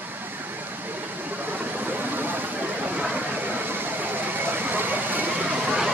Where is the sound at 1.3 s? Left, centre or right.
Right.